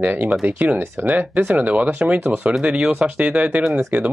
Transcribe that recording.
ね、今できるんですよね。ですので、私もいつもそれで利用させていただいてるんですけれども、